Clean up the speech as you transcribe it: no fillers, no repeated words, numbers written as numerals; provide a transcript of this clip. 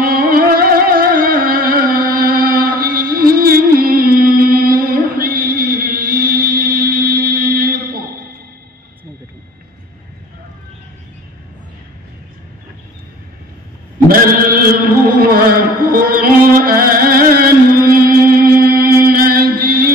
ورائهم محيط. بل هو قرآن.